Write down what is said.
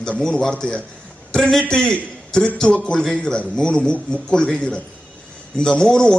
இந்த மூணு வார்த்தையை ட்ரினிட்டி, திருத்துவ கொள்கைங்கிறார். மூணு முக்கொள்கைங்கிறார். இந்த மூணு.